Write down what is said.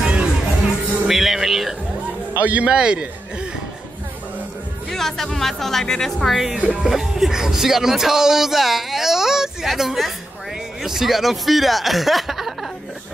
Oh, you made it. You gonna step on my toe like that? That's crazy. She got them toes out. Oh, she got them. That's crazy. She got them feet out.